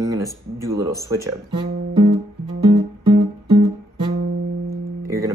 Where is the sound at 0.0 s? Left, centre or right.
Centre.